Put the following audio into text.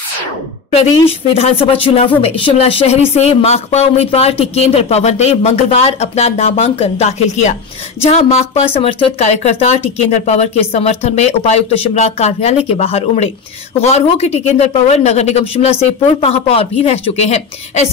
प्रदेश विधानसभा चुनावों में शिमला शहरी से माकपा उम्मीदवार टिकेंद्र पंवार ने मंगलवार अपना नामांकन दाखिल किया, जहां माकपा समर्थित कार्यकर्ता टिकेंद्र पंवार के समर्थन में उपायुक्त शिमला कार्यालय के बाहर उमड़े। गौर हो कि टिकेंद्र पंवार नगर निगम शिमला से पूर्व महापौर भी रह चुके हैं।